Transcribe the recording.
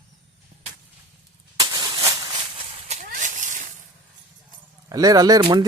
ಅಲ್ಲೇ ಇರು, ಅಲ್ಲೇ ಇರು, ಮಣ್ಣು.